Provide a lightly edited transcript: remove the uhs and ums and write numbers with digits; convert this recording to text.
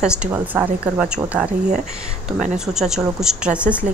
Festivals आ रहे, करवा चौथ आ रही है, तो मैंने सोचा चलो कुछ ड्रेसेस ले।